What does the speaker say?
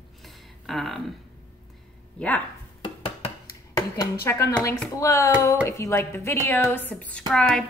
Yeah. You can check on the links below. If you like the video, subscribe.